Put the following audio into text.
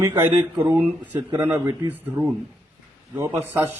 कायदे करून शेतकऱ्यांना वेठीस धरून जवळपास 700.